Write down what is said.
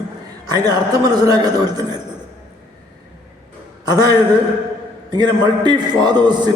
അതിന്റെ അർത്ഥം മനസ്സിലാക്കാത്ത ഒരുത്തനായിരുന്നത്. അതായത് ഇങ്ങനെ മൾട്ടി ഫാദേഴ്സ്.